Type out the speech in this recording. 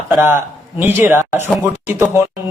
আপনারা নিজেরা সংগঠিত হন।